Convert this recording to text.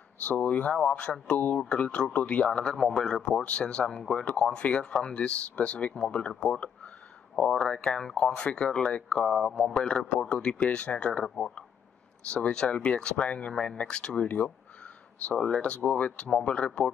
So you have option to drill through to the another mobile report, since I'm going to configure from this specific mobile report, or I can configure like mobile report to the paginated report, so which I'll be explaining in my next video. So let us go with mobile report.